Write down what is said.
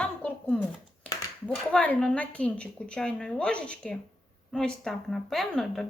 Куркуму. Буквально на кінчику чайної ложечки, ось так, напевно, додам.